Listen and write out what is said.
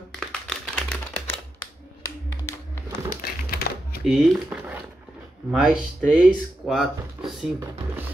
E mais 3, 4, 5.